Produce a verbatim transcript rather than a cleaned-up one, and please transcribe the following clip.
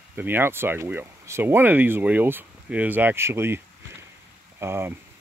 than the outside wheel. So one of these wheels is actually um,